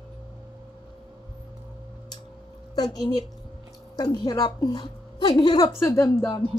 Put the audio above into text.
Tag-init. Taghirap na. Taghirap sa damdamin.